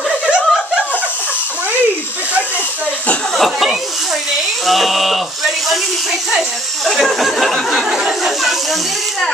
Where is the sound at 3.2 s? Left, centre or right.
Centre.